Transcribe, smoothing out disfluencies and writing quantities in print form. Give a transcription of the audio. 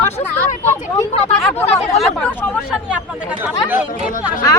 সমস্যা নিয়ে আপনাদের কাছে।